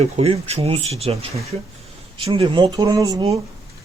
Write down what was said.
Koyayım. Çubuğu sileceğim çünkü. Şimdi motorumuz bu.